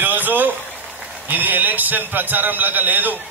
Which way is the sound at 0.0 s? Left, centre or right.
Right.